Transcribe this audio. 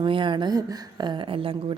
സമയമാണ് എല്ലാം കൂടെ.